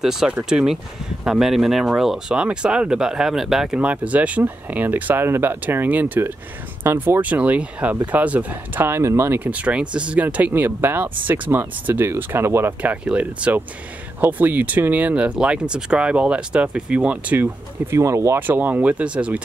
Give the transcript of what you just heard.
This sucker to me. I met him in Amarillo. So I'm excited about having it back in my possession and excited about tearing into it. Unfortunately, because of time and money constraints, this is going to take me about 6 months to do, is kind of what I've calculated. So hopefully you tune in, like and subscribe, all that stuff, if you want to watch along with us as we